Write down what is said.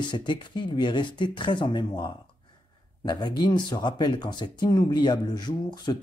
Cet écrit lui est resté très en mémoire. Navagin se rappelle qu'en cet inoubliable jour se